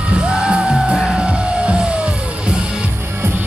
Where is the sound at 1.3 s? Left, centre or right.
Right.